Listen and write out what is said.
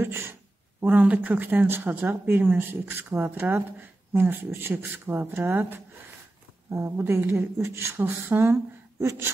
3 vuranda kökdən çıxacaq. 1 minus x kvadrat minus 3x kvadrat. Bu deyilir 3 çıxılsın. 3.